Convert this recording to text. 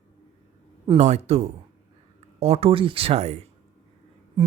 নয়তো অটোরিকশায়।